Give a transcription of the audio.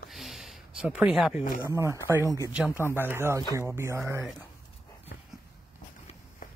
So I'm pretty happy with it. If I don't get jumped on by the dog here, we'll be all right.